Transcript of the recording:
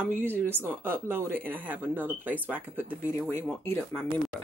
I'm usually just going to upload it and I have another place where I can put the video where it won't eat up my memory.